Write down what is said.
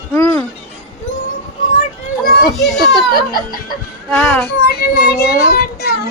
ఆ.